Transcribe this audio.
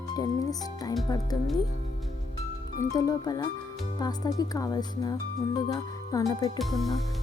10 minutes time పడుతుంది. ఇంత లోపల పాస్తాకి కావాల్సిన ముందుగా నానబెట్టుకున్న.